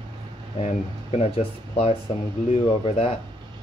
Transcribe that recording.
And I'm gonna just apply some glue over that.